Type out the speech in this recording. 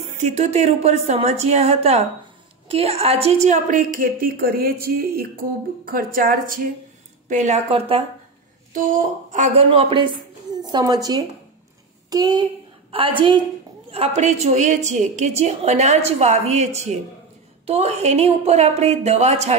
77 ઉપર સમજ્યા હતા કે આજે જે આપણે ખેતી કરીએ છીએ એ ખૂબ ખર્ચાળ છે પહેલાં કરતાં. તો આગળનું આપણે સમજીએ કે આજે આપણે જોઈએ છીએ કે જે અનાજ વાવીએ છીએ તો એની ઉપર આપણે દવા છાંટીએ.